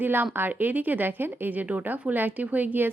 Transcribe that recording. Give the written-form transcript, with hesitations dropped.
দিলাম। আর এদিকে দেখেন এই যে ডোটা ফুল অ্যাক্টিভ হয়ে গিয়েছে।